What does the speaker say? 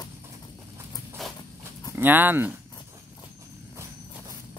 Nyanv.